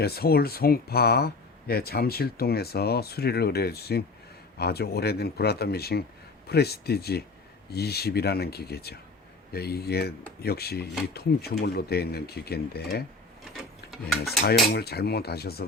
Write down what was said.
서울 송파 잠실동에서 수리를 의뢰해 주신 아주 오래된 브라더미싱 프레스티지 20이라는 기계죠. 이게 역시 이 통주물로 되어 있는 기계인데, 사용을 잘못하셔서.